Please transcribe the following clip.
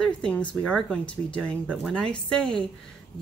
Things we are going to be doing, but when I say